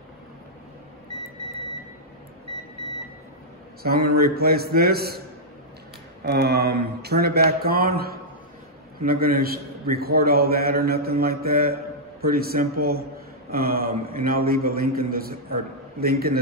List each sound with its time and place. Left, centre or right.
3.8 s a man's voice: right
6.2 s a man's voice: right